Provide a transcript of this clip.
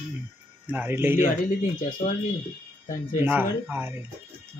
નારી લઈ લે. લીધી 400 વાળી લીધી, 380 વાળી. ના, આ.